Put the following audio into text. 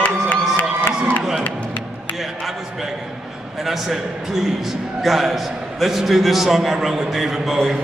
These other songs. I said, but yeah, I was begging. And I said, please, guys, let's do this song I wrote with David Bowie.